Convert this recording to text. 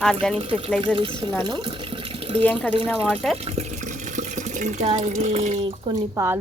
Organic fertiliser ఇస్తున్నాను. బియ్యం కడిగిన వాటర్, ఇంకా ఇవి కొన్ని పాలు.